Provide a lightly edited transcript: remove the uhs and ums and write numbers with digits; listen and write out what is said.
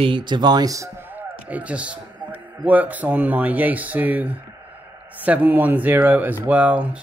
Device. It just works on my Yaesu 710 as well.